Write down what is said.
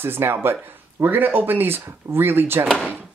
Now, but we're gonna open these really gently.